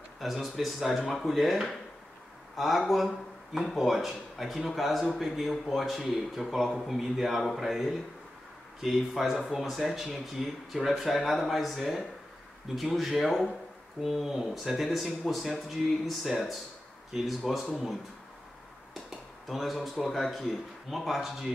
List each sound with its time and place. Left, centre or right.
0.2 s a man's voice: centre
19.0 s speech: centre